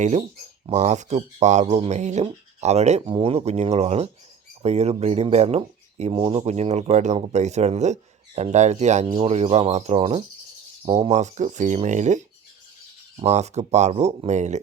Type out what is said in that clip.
മെയിലും മാസ്ക് പാർബ്ലൂ മെയിലും അവിടെ 3 കുഞ്ഞുങ്ങളുമാണ്. അപ്പോൾ ഈ ഒരു ബ്രീഡിംഗ് പെയറിനും ഈ 3 കുഞ്ഞുങ്ങൾക്കുമായിട്ട് നമുക്ക് പ്രൈസ് വരുന്നത് 2500 രൂപ മാത്രമാണ്. Mauve mask female, mask parblue male.